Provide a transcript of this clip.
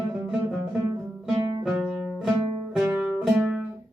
(no speech)